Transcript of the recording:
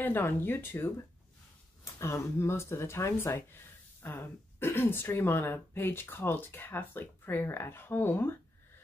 And on YouTube. Most of the times I stream on a page called Catholic Prayer at Home.